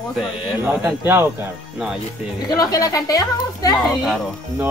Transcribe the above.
Sí, no. ¿La ha tanteado, Caro? No, allí sí. Es que los que la cantean son ustedes. No, Caro. No.